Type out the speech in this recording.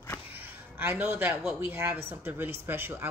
I know that what we have is something really special. I